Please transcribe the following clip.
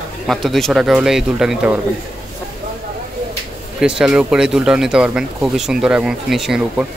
মাত্র 200 টাকা হলে এই দুলটা নিতে পারবেন। ক্রিস্টালের উপরে এই দুলটাও নিতে পারবেন, খুবই সুন্দর এবং ফিনিশিংয়ের উপর।